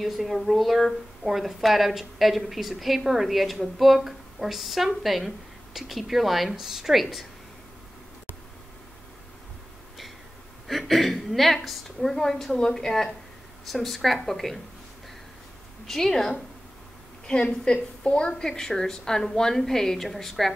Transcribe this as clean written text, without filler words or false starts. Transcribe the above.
Using a ruler or the flat edge of a piece of paper or the edge of a book or something to keep your line straight. Next, we're going to look at some scrapbooking. Gina can fit 4 pictures on one page of her scrapbook.